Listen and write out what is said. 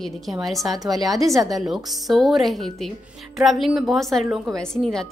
ये देखिए हमारे साथ वाले आधे ज़्यादा लोग सो रहे थे। ट्रैवलिंग में बहुत सारे लोगों को वैसे नींद आती।